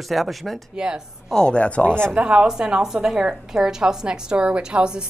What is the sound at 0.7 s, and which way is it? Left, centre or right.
Speech, centre.